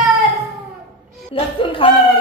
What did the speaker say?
लहसुन खाना।